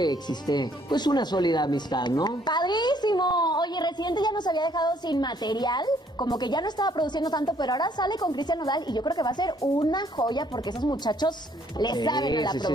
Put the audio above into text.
Existe pues una sólida amistad, ¿no? ¡Padrísimo! Oye, Residente ya nos había dejado sin material, como que ya no estaba produciendo tanto, pero ahora sale con Christian Nodal y yo creo que va a ser una joya porque esos muchachos le saben a la producción.